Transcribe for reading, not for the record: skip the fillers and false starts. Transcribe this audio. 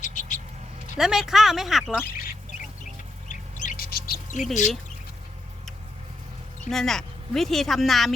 แล้วเม็ดข้าวไม่หักเหรอ อีหลี นั่นแหละ วิธีทำนา